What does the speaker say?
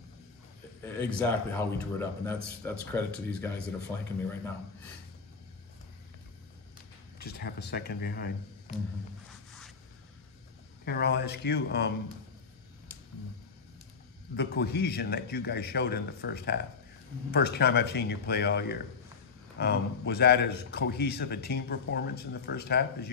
Exactly how we drew it up, and that's credit to these guys that are flanking me right now. Just half a second behind. Tanner, I'll ask you, the cohesion that you guys showed in the first half, first time I've seen you play all year, was that as cohesive a team performance in the first half as you